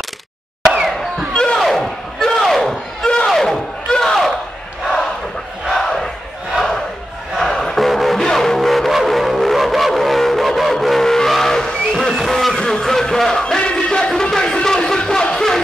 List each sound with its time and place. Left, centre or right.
1.3 s a sound: centre
1.6 s crowd: centre
3.3 s a sound: centre
5.7 s battle cry: centre
8.3 s music: centre
12.3 s a sound: centre
12.5 s music: centre
13.6 s battle cry: centre
14.3 s music: centre